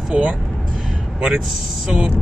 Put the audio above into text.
Before, but it's so